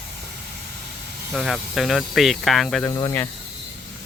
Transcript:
นู่นครับ ตรงนู้นปีกกลางไปตรงนู้นไง